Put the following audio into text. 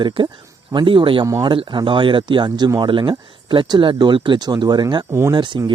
இருக்குது. வண்டியுடைய மாடல் 2005 மாடலுங்க. கிளச்சில் டோல் கிளச் வந்து வருங்க. Owner single.